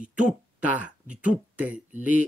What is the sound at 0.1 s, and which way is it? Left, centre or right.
Speech, centre.